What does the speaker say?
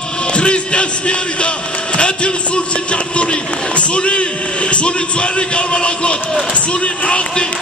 ქრისტეს მიერი და კეთილ სულში ჩართული სული ძველი განვალახლოთ, სული ნაღდი.